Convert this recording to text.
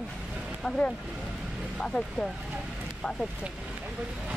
Mas Rian, Pak Sekda, Pak Sekda.